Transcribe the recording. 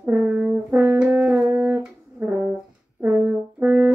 (no speech)